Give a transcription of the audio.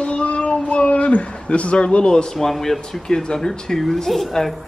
Little one. This is our littlest one. We have two kids under 2. This is